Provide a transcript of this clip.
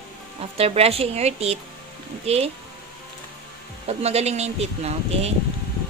After brushing your teeth, okay? Pag magaling na yung teeth mo, okay?